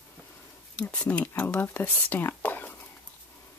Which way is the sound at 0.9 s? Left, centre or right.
Centre.